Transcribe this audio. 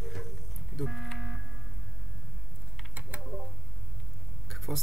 Какво